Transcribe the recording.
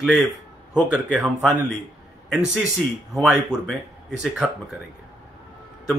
क्लेव होकर के हम फाइनली एनसीसी हुमायूंपुर में इसे खत्म करेंगे। तो।